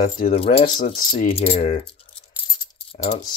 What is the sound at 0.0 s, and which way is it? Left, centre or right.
Speech, left.